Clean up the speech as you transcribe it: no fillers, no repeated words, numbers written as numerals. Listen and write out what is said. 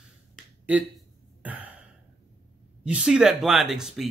You see that blinding speed.